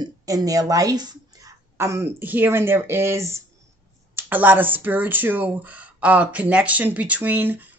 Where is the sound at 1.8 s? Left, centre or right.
Right.